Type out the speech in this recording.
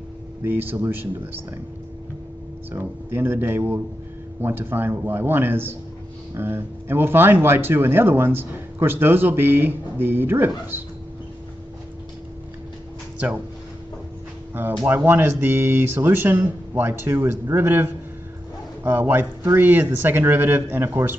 the solution to this thing. So at the end of the day, we'll want to find what y1 is, and we'll find y2 and the other ones. Of course, those will be the derivatives. So y1 is the solution, y2 is the derivative, y3 is the second derivative, and of course